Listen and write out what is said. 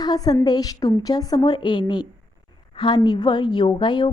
हा संदेश तुमच्यासमोर येणे हा निव्वळ योगायोग.